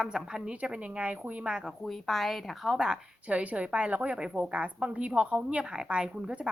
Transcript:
สัมพันธ์นี้จะเป็นยังไงคุยมาก็คุยไปแต่เขาแบบเฉยๆไปเราก็อย่าไปโฟกัส บางทีพอเขาเงียบหายไปคุณก็จะแบบ